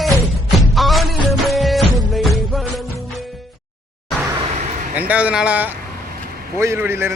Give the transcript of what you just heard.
ஆனினமே உன்னை வணங்குமே. ரெண்டாவது நாளாக கோயில் வெளியிலேருந்து.